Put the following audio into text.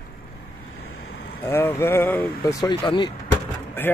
Edhe besoj tani.